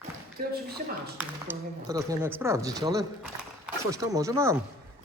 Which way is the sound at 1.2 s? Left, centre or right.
Centre.